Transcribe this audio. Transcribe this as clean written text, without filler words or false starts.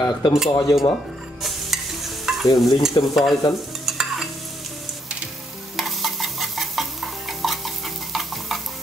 ខ្ទឹមសយើងមក យើងរំលីងខ្ទឹមសនេះសិន។